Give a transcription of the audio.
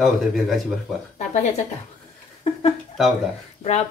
Tahu saya punya gaji berapa? Tak payah cakap. Tahu tak? Berapa?